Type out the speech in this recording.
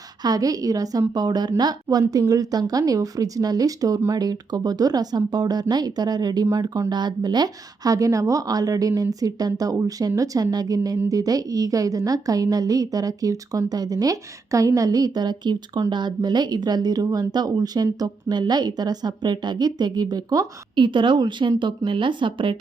ಹಾಗೆ ಈ ರಸಂ ಪೌಡರ್ನ ಒಂದು ತಿಂಗಳ ತನಕ ನೀವು ಫ್ರಿಜ್ನಲ್ಲಿ ಸ್ಟೋರ್ ಮಾಡಿ ಇಟ್ಕೋಬೋದು. ರಸಂ ಪೌಡರ್ನ ಈ ಥರ ರೆಡಿ ಮಾಡ್ಕೊಂಡಾದಮೇಲೆ ಹಾಗೆ ನಾವು ಆಲ್ರೆಡಿ ನೆನೆಸಿಟ್ಟಂಥ ಹುಣ್ಸೆಹಣ್ಣು ಚೆನ್ನಾಗಿ ನೆಂದಿದೆ. ಈಗ ಇದನ್ನು ಕೈನಲ್ಲಿ ಈ ಥರ ಕಿವುಚ್ಕೊತಾ ಇದ್ದೀನಿ. ಕೈನಲ್ಲಿ ಈ ಥರ ಕಿವುಚ್ಕೊಂಡಾದಮೇಲೆ ಇದರಲ್ಲಿರುವಂಥ ಹುಣ್ಸೆಹಣ್ಣು ತೊಕ್ಕನ್ನೆಲ್ಲ ಈ ಥರ ಸಪ್ರೇಟಾಗಿ ತೆಗಿಬೇಕು. ಈ ಥರ ಹುಣ್ಸೆಹಣ್ಣು ತೊಕ್ಕನ್ನೆಲ್ಲ ಸಪ್ರೇಟ್.